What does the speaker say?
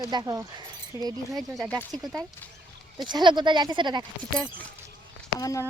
তো দেখো রেডি হয়ে যাচ্ছি কোথায়, তো চলো কোথায় যাচ্ছি সেটা দেখাচ্ছি। তো আমার।